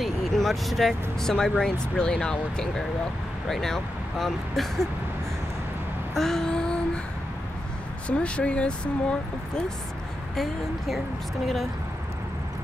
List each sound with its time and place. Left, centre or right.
0.0 s speech: centre
6.1 s a sound: centre
8.1 s speech: centre
10.3 s speech: centre